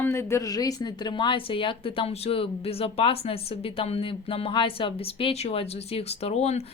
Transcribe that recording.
Не держись, не тримайся, як ти там всю безопасність собі там не намагайся обезпечувати з усіх сторон.